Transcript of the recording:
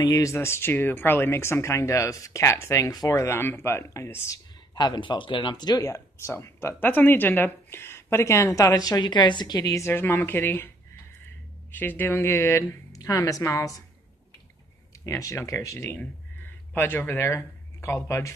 Use this to probably make some kind of cat thing for them, but I just haven't felt good enough to do it yet. So that's on the agenda. But again, I thought I'd show you guys the kitties. There's Mama Kitty. She's doing good. Huh, Miss Miles? Yeah, she don't care. She's eating. Pudge over there, called Pudge.